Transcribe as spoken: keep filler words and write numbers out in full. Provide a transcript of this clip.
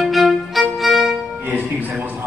Yes, people say, what's